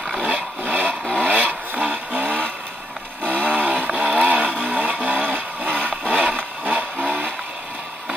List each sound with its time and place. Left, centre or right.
0.2 s vehicle: right
1.2 s a sound: right
1.9 s vehicle: right
3.3 s chainsaw: right
3.8 s vehicle: right
4.6 s a sound: right
7.1 s music: right